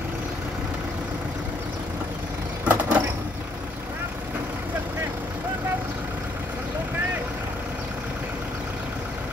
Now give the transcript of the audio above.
(no speech)